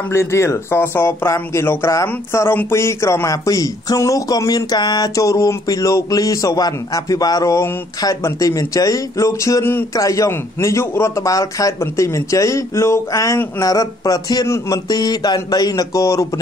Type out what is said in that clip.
លានរៀល ស្ករស5គីឡូក្រាម សារុង2ក្រមា2។ ក្នុងនោះក៏មានការចូលរួមពីលោកលីសវណ្ណ អភិបាលរងខេត្តបន្ទាយមានជ័យ លោកឈឿនក្រៃយ៉ុង នាយករដ្ឋបាលខេត្តបន្ទាយមានជ័យ លោកអាងណារិទ្ធ ប្រធានមន្ទីរដែនដីនគររូប